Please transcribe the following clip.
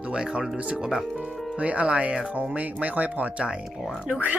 ด้วยเขารู้สึกว่าแบบเฮ้ยอะไรอ่ะเขาไม่ค่อยพอใจเพราะว่า หนูเค